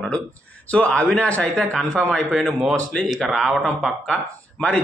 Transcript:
So Avinash అయితే confirm అయిపోయిండు mostly, ఇక రావటం పక్కా. మరి.